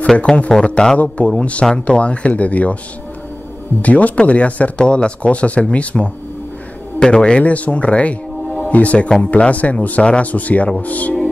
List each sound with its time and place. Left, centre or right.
0.3 s a man's voice: centre
0.7 s a man's voice: centre
3.8 s speech: left